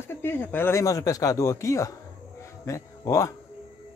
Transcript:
Pesca peixe, rapaz. Ela vem mais um pescador aqui, ó. Né? Ó.